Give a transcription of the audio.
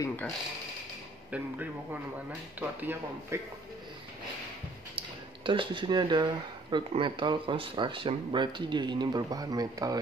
Ringkas dan mudah dibawa kemana-mana, itu artinya compact. Terus di sini ada rugged metal construction, berarti dia ini berbahan metal.